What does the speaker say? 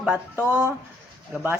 Bato, gabasa.